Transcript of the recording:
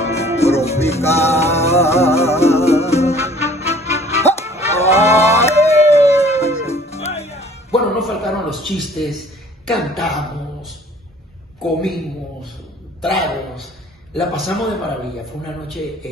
Tropical. Bueno, no faltaron los chistes, cantamos, comimos, tragos, la pasamos de maravilla. Fue una noche.